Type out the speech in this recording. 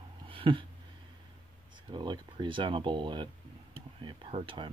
It's gotta look presentable at a part-time